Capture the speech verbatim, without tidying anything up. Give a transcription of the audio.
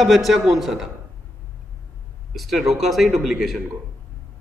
बच्चा कौन सा था? इसने रोका सही डुप्लीकेशन को।